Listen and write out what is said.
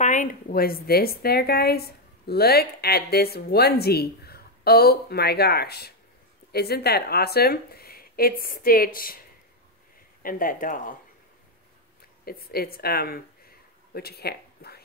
Find was this there, guys. Look at this onesie. Oh my gosh. Isn't that awesome? It's Stitch and that doll. It's what you can't.